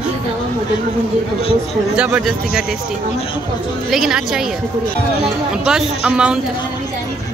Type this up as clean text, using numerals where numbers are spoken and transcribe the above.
ज़बरदस्ती का टेस्टी, लेकिन अच्छा ही है, बस अमाउंट।